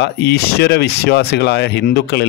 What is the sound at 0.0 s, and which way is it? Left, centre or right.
Speech, left.